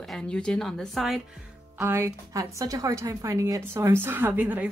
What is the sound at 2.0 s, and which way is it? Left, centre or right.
A woman's voice, right.